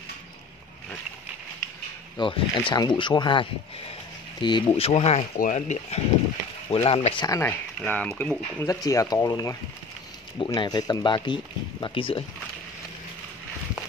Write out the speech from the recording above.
Rồi em sang bụi số 2. Thì bụi số 2 của lan bạch xã này là một cái bụi cũng rất chi là to luôn các bác. Bụi này phải tầm 3 kg, 3,5 kg.